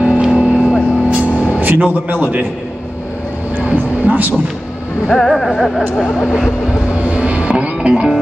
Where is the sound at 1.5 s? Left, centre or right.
Right.